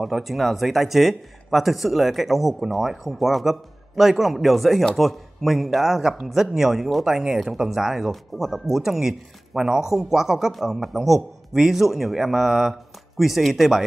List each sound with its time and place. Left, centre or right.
0.0 s speech: centre